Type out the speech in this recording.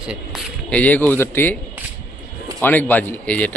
এই যে কবুতরটি অনেক বাজি, এই যেটা।